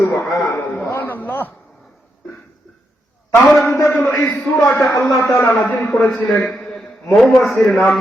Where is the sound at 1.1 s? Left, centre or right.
Left.